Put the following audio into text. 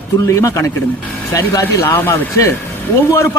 துல்லியமா கணக்கிடுங்க. சரிபாதி லாபமா வச்சு ஒவ்வொரு.